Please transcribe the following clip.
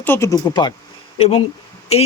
ততটুকু পাক। এবং এই